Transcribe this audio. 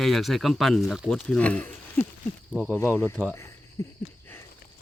อยากใส่กำปั้นละกดพี่น้อง เว้าก็เว้ารถเถอะ